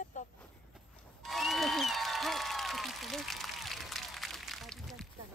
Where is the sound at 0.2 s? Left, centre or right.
Left.